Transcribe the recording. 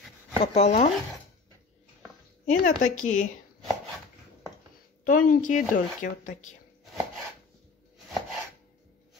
Пополам. И на такие тоненькие дольки, вот такие.